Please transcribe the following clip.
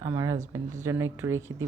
আমার হাজব্যান্ডের জন্য একটু রেখে দিব।